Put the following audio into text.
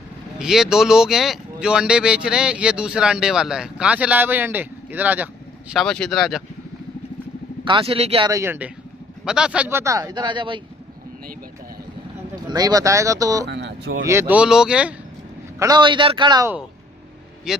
ये दो लोग हैं जो अंडे बेच रहे हैं, ये दूसरा अंडे वाला है। कहाँ से लाए भाई अंडे? इधर आजा, शाबाश, इधर आजा। कहाँ से लेके आ रही है अंडे? बता, सच बता, इधर आजा भाई। नहीं बताएगा। नहीं बताएगा तो। ये दो लोग हैं, खड़ा हो, इधर खड़ा हो। ये।